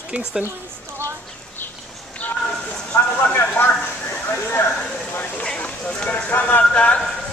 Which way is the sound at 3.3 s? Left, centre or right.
Left.